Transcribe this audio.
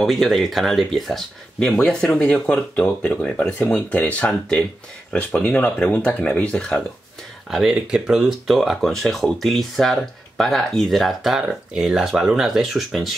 Vídeo del canal de piezas. Bien, voy a hacer un vídeo corto, pero que me parece muy interesante, respondiendo a una pregunta que me habéis dejado. A ver qué producto aconsejo utilizar para hidratar las balonas de suspensión.